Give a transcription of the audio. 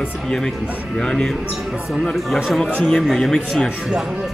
Bir yemekmiş. Yani insanlar yaşamak için yemiyor, yemek için yaşıyor.